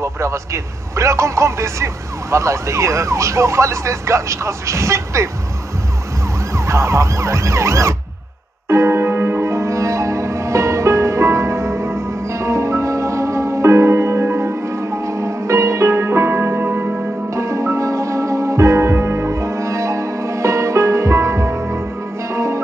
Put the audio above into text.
Bruder, was geht? Bruder, komm, komm, der ist hier. Wallah, ist der hier? Ich schwör auf alles, der ist Gartenstraße. Ich fick den. Tamam, Bruder, ich bin gleich da.